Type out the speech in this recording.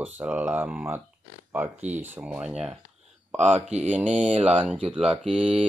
Selamat pagi semuanya. Pagi ini lanjut lagi.